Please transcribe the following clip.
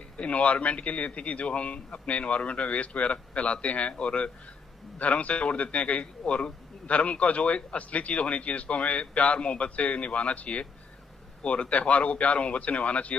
Environment के लिए थी कि जो हम अपने इन्वायरमेंट में वेस्ट वगैरह फैलाते हैं और धर्म से जोड़ देते हैं कहीं, और धर्म का जो एक असली चीज़ होनी चाहिए जिसको हमें प्यार मोहब्बत से निभाना चाहिए और त्योहारों को प्यार मोहब्बत से निभाना चाहिए।